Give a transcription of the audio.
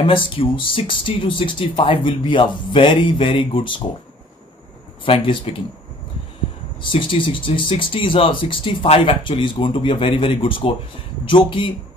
MSQ 60 to 65 will be a very very good score, frankly speaking. 60 60 60 is a 65 actually is going to be a very very good score, जो कि।